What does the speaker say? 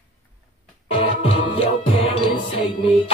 Your parents hate me.